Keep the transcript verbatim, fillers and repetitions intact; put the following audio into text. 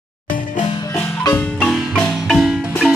(no speech)